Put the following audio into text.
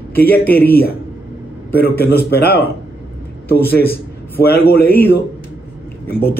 Que ella quería, pero que no esperaba. Entonces fue algo leído en